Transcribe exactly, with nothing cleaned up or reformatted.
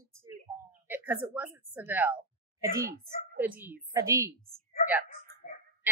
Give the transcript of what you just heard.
Because it, it wasn't Seville. Cadiz. Cadiz. Cadiz. Yep.